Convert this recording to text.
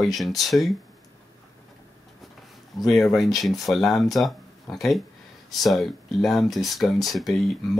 Equation 2, rearranging for lambda. Okay, so lambda is going to be